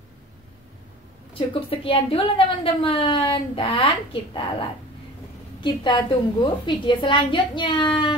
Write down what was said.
Cukup sekian dulu teman-teman, dan kita tunggu video selanjutnya.